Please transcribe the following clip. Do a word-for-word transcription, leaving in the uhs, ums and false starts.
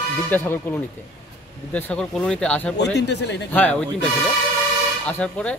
বিদ্যাসাগর কলোনিতে। বিদ্যাসাগর কলোনিতে আসার পরে ওই তিনটে ছেলে? হ্যাঁ, ওই তিনটে ছেলে আসার পরে।